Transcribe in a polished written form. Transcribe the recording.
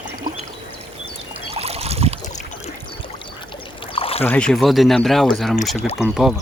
Trochę się wody nabrało, zaraz muszę wypompować.